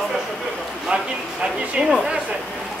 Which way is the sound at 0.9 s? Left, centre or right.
Right.